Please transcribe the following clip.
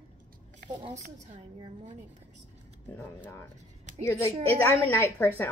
But most of the time, you're a morning person. No, I'm not. You're like, sure? I'm a night person.